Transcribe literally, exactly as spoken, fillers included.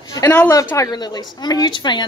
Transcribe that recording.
And I love tiger lilies. I'm a huge fan.